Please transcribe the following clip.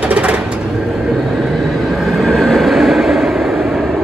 (no speech)